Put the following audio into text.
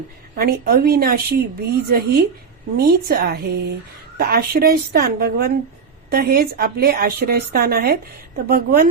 आणि अविनाशी बीजही मीच आहे. तर आश्रयस्थान, भगवंत हेच आपले आश्रयस्थान आहेत. तर भगवंत.